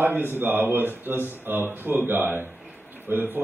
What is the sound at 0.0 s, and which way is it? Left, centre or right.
Speech, right.